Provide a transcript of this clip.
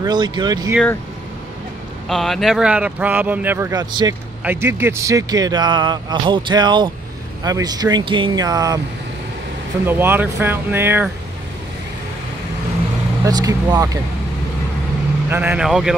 Really good here. Never had a problem, never got sick. I did get sick at a hotel. I was drinking from the water fountain there. Let's keep walking. And then I'll get a